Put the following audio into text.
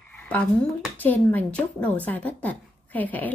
Bóng trên mảnh trúc đổ dài bất tận, khe khẽ.